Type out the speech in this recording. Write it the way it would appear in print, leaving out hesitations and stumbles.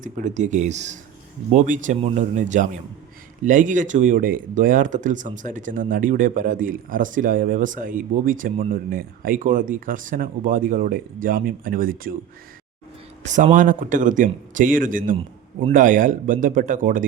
പ്പെടുത്തിയ case: Bobby ചെമ്മണ്ണൂരിന് ജാമ്യം. ലൈംഗിക ചുവയോടെ ദ്വയാർത്ഥത്തിൽ സംസാരിച്ചെന്ന നടിയുടെ പരാതിയിൽ അറസ്റ്റിലായ വ്യവസായി ബോബി ചെമ്മണ്ണൂരിന് ഹൈക്കോടതി കർശന ഉപാധികളോടെ ജാമ്യം അനുവദിച്ചു. സമാന കുറ്റകൃത്യം ചെയ്യരുതെന്നും ഉണ്ടായാൽ ബന്ധപ്പെട്ട കോടതി.